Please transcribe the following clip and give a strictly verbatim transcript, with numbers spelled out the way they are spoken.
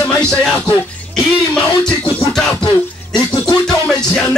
Maisha yako ili mauti ikukutapo ikukuta umejiandaa.